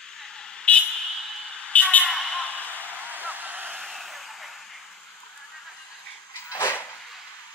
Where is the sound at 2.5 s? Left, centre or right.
Right.